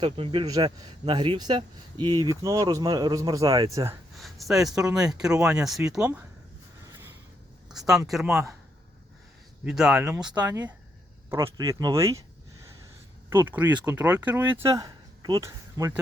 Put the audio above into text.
Автомобіль вже нагрівся і вікно розмерзається. З цієї сторони керування світлом. Стан керма в ідеальному стані, просто як новий. Тут круїз-контроль керується, тут мультимедіа.